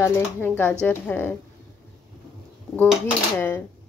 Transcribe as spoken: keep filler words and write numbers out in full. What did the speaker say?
डाले हैं, गाजर है, गोभी है।